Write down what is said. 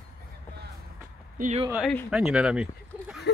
Jaj. Menj innen, Emi!